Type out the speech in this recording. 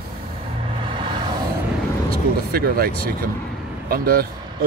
It's called a figure of eight, so you can under,